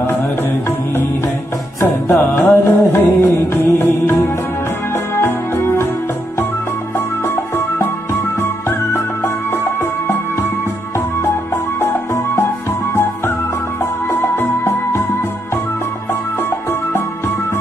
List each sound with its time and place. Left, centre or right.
0.0 s music: left
7.2 s music: left
11.5 s music: left
14.0 s music: left
16.1 s music: left